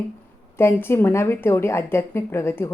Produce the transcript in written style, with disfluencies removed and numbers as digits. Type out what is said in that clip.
त्यांची म्हणावी तेवढी आध्यात्मिक प्रगती होत.